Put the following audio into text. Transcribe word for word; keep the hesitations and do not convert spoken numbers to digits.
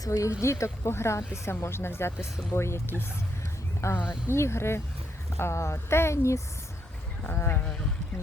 Своїх діток погратися, можна взяти з собою якісь а, ігри, а, теніс, а,